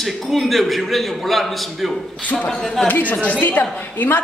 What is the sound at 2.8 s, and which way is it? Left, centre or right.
A man's voice, left.